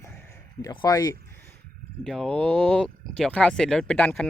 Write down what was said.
เดี๋ยวเกี่ยวข้าวเสร็จแล้วไปดันคะ